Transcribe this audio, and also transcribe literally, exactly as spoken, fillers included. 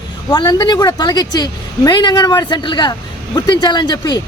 వాళ్ళందరినీ కూడా తొలగించి మెయిన్ అంగన్వాడీ సెంటర్లుగా గుర్తించాలని చెప్పి.